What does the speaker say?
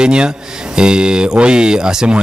Hoy hacemos